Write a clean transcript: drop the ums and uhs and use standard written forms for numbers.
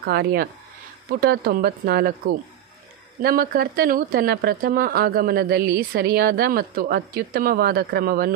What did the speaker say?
ಕಾರ್ಯ, ಪುಟ 94. ನಮ್ಮ ಕರ್ತನು ತನ್ನ ಪ್ರಥಮ ಆಗಮನದಲ್ಲಿ ಸರಿಯಾದ ಮತ್ತು ಅತ್ಯುತ್ತಮವಾದ ಕ್ರಮವನ್ನು.